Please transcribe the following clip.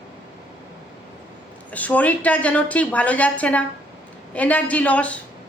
শরীরটা যেন ঠিক ভালো যাচ্ছে না, এনার্জি লস।